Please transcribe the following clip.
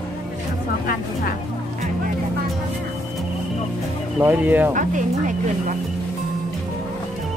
สองอันค่ะ 100 เดียว เอาเต็มให้เกินบ่